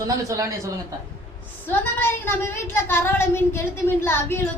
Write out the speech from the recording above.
சொந்தங்கள் சொல்ல வேண்டிய சொல்லுங்க தா. சொந்தங்களே, இன்னைக்கு நம்ம வீட்டுல கரவலை மீன், கெளுத்தி மீன்ல அவியல்.